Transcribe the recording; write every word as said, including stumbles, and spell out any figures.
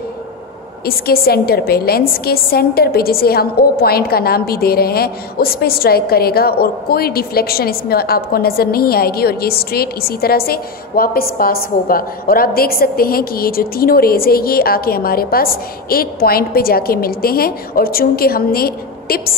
इसके सेंटर पे, लेंस के सेंटर पे, जिसे हम ओ पॉइंट का नाम भी दे रहे हैं, उस पर स्ट्राइक करेगा और कोई डिफ्लेक्शन इसमें आपको नज़र नहीं आएगी और ये स्ट्रेट इसी तरह से वापस पास होगा। और आप देख सकते हैं कि ये जो तीनों रेज़ है ये आके हमारे पास एक पॉइंट पे जाके मिलते हैं और चूँकि हमने टिप्स।